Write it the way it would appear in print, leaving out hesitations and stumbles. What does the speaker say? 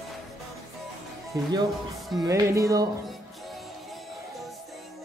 Que yo me he venido.